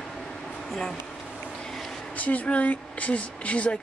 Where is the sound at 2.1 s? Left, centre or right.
Left.